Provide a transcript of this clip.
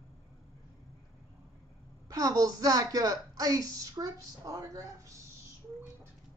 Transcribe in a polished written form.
Pavel Zacha Ice Scripts autograph. Sweet.